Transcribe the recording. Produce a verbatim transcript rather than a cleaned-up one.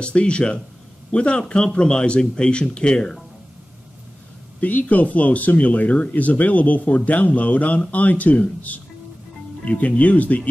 Anesthesia without compromising patient care. The EcoFlow Simulator is available for download on iTunes. You can use the